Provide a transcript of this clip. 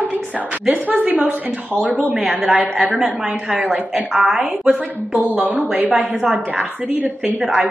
Think so. This was the most intolerable man that I've ever met in my entire life, and I was like blown away by his audacity to think that I